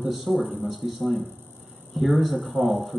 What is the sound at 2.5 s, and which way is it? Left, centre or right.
Speech, right.